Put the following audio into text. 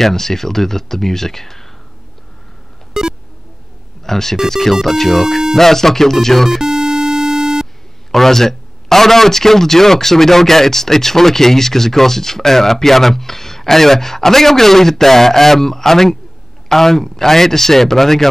Again and see if it'll do the music. And see if it's killed that joke. No, it's not killed the joke. Or has it? Oh no, it's killed the joke, so we don't get it's full of keys because of course it's a piano. Anyway, I think I'm going to leave it there. I think I hate to say it, but I think